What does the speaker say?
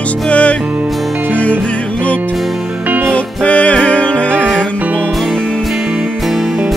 Stay till he looked both pale and wan.